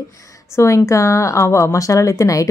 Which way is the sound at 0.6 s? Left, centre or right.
Left.